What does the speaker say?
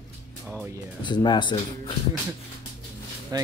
Oh yeah. This is massive.